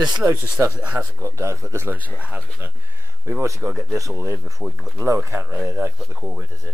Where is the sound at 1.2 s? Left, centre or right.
Right.